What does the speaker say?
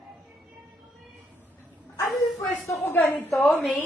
Ano yung pwesto ko ganito, May?